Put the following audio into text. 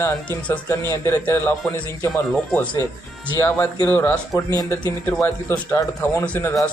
અંતિમ સંસ્કારની અંદર અત્યારે લાખોની સંખ્યામાં લોકો છે. જે આ વાત કરીએ તો રાજકોટની અંદરથી મિત્રો વાત કરીએ તો સ્ટાર્ટ થવાનું છે અને.